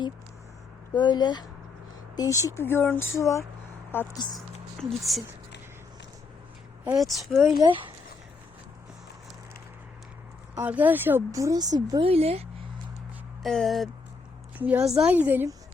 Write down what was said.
Böyle değişik bir görüntüsü var. At gitsin. Evet, böyle. Arkadaşlar, burası böyle. Biraz daha gidelim.